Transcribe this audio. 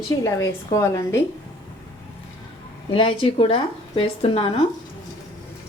ఇలా వేసుకోవాలండి. ఇలాచీ కూడా వేస్తున్నాను.